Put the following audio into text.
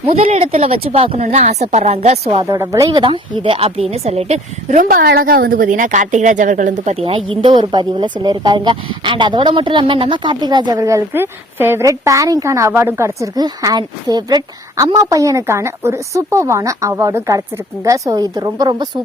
முதலிடத்துல வச்சு பார்க்கணும்னு தான் ஆசைப்படுறாங்க. ஸோ அதோட விளைவு தான் இது அப்படின்னு சொல்லிட்டு ரொம்ப அழகா வந்து பார்த்தீங்கன்னா கார்த்திக்ராஜ் அவர்கள் வந்து பார்த்தீங்கன்னா இந்த ஒரு பதிவில் சொல்லியிருக்காங்க. அண்ட் அதோட மட்டும் இல்லாமல் நம்ம கார்த்திக்ராஜ் அவர்களுக்கு ஃபேவரட் பேரிங்கான அவார்டும் கிடச்சிருக்கு. அண்ட் ஃபேவரட் அம்மா பையனுக்கான ஒரு சூப்பர்வான அவார்டும் கிடச்சிருக்குங்க. ஸோ இது ரொம்ப ரொம்ப.